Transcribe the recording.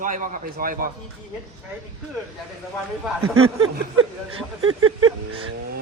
ซอยบ่ครับไปซอยบ่ ที่เฮ็ดใช้นี่คืออยากได้สว่านไฟฟ้า โอ้